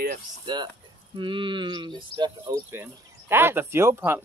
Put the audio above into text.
Up stuck. It's stuck open. But the fuel pump.